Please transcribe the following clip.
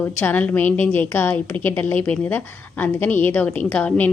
Channel maintain చేయక ఇప్పటికే dull అయిపోయింది కదా, అందుకని ఏదో ఒకటి ఇంకా నేను.